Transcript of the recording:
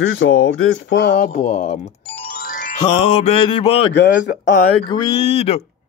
To solve this problem. How many burgers are green?